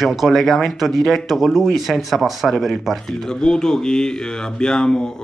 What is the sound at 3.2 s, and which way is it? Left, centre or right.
Speech, centre.